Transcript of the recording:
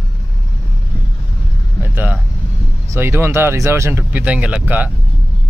ಆಯಿತಾ? ಸೊ ಇದು ಒಂಥರ ರಿಸರ್ವೇಷನ್ ಟ್ರಿಪ್ ಇದ್ದಂಗೆ ಲೆಕ್ಕ.